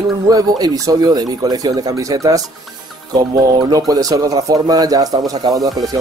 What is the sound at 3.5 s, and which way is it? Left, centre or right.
Speech, centre.